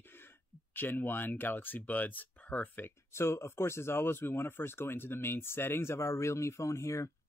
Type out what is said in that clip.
Gen 1 Galaxy Buds Perfect. So of course, as always, we want to first go into the main settings of our Realme phone here.